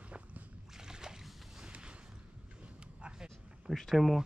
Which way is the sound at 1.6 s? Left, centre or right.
Right.